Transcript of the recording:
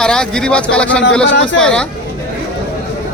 পায়রা গিরিবাজ কালেকশন, বেলে সবুজ পায়রা।